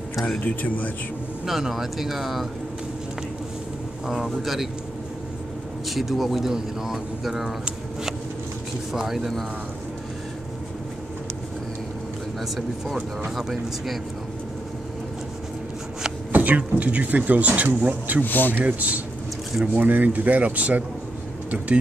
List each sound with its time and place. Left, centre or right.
0.4 s speech: left
1.4 s speech: centre
4.1 s speech: centre
5.9 s speech: centre
8.9 s speech: centre
12.4 s speech: centre
16.3 s speech: right
18.2 s speech: left
18.6 s speech: right